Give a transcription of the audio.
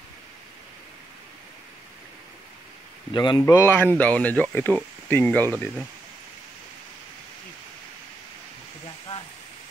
Jangan belah ini daunnya, Jok. Itu tinggal tadi itu. Kelihatan.